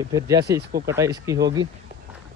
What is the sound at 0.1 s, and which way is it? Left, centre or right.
Speech, centre.